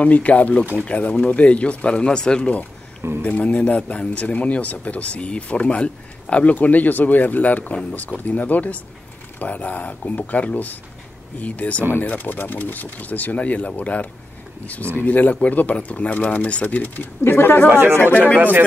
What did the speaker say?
Hablo con cada uno de ellos para no hacerlo de manera tan ceremoniosa, pero sí formal. Hablo con ellos, hoy voy a hablar con los coordinadores para convocarlos y de esa manera podamos nosotros sesionar y elaborar y suscribir el acuerdo para turnarlo a la mesa directiva. Diputado, muchas gracias.